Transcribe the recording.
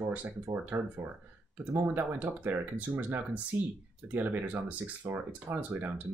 Floor, second floor, third floor. But the moment that went up there, consumers now can see that the elevator's on the sixth floor, it's on its way down to